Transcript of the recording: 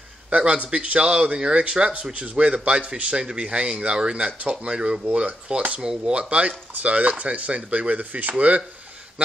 That runs a bit shallower than your X-Raps, which is where the bait fish seem to be hanging. They were in that top metre of water, quite small white bait, so that seemed to be where the fish were.